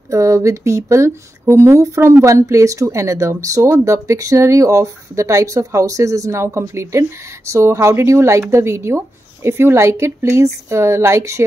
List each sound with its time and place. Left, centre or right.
0.1 s speech: right
3.6 s speech: right
3.9 s speech: right